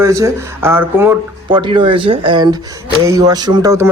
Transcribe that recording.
রয়েছে আর কোমোড পটি রয়েছে। অ্যান্ড এই ওয়াশরুমটাও তোমরা।